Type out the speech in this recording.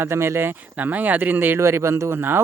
ಆದ ಮೇಲೆ ನಮಗೆ ಅದರಿಂದ ಇಳುವರಿ ಬಂದು ನಾವು.